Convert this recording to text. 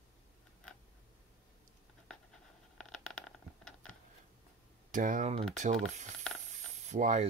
Down until the fly